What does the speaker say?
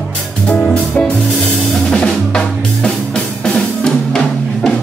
(no speech)